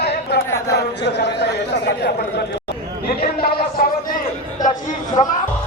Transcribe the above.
याच्यासाठी आपण नितीन दादा सावंत त्याची.